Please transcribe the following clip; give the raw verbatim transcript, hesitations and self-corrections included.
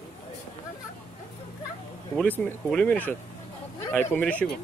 Хубаво ли, сме, хубаво ли миришат? Ай, помириши го.